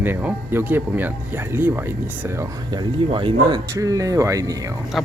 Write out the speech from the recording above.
네요. 여기에 보면 얄리 와인이 있어요. 얄리 와인은 칠레 와인이에요.